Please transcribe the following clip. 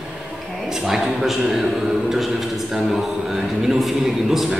Okay. Zweite Unterschrift ist dann noch die vinophile Genusswerkstatt.